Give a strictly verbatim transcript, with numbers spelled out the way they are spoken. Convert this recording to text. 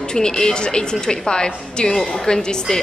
Between the ages of eighteen and twenty-five doing what we're going to do today.